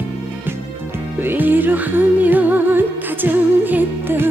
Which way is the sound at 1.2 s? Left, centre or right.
Right.